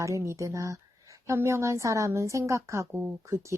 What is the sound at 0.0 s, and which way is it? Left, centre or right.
A woman's voice, right.